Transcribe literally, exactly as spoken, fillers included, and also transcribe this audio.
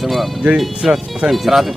Semua. Jadi seratus persen. seratus.